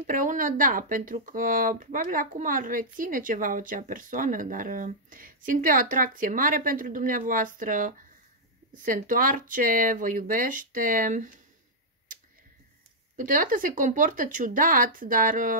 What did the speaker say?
Împreună, da, pentru că probabil acum ar reține ceva acea persoană, dar simte o atracție mare pentru dumneavoastră, se întoarce, vă iubește. Câteodată se comportă ciudat, dar